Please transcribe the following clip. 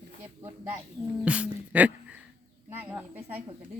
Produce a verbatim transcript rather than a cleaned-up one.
เก็บกดได้ อืม นั่งอันนี้ไปใช้ขนกระดื้อ